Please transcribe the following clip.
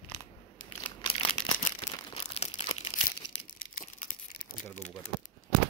Bentar gue buka dulu.